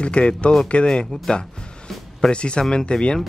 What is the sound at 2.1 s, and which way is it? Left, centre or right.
Speech, left.